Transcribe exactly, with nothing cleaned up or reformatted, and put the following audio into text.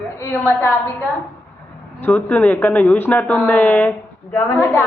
ఇక మా చాపిక. చూస్తుంది, ఎక్కడ చూసినట్టుంది. గమనించ.